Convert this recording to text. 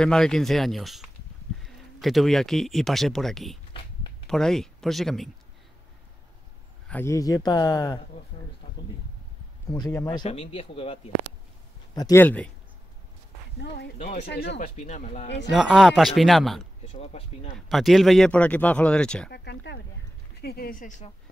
Más de 15 años que tuve aquí y pasé por aquí. Por ahí, por ese camín. Allí ye pa... ¿Cómo se llama eso? Camín viejo que va a Tielve. Pa Tielve. No, eso pa Espinama. No, ah, pa Espinama. Eso va pa Espinama. Pa Tielve ye por aquí pa abajo a la derecha. Pa Cantabria. Es eso.